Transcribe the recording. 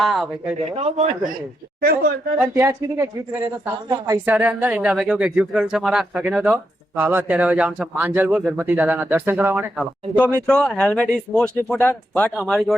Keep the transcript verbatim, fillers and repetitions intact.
હા ભાઈ, કહી દો. પણ ત્યાં જ કીધું કે ગિફ્ટ કરીએ તો સારું છે, પૈસા રે અંદર. એટલે અમે કેવું કે ગિફ્ટ કર્યું છે મારા ખગને. તો તો હાલો, અત્યારે હવે જવાનું છે માંજલપુર ગણપતિ દાદાના દર્શન કરવા માટે. હાલો તો મિત્રો, helmet is most important, but અમારી જોડે.